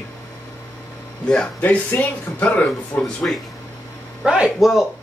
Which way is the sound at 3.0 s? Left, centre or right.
Centre.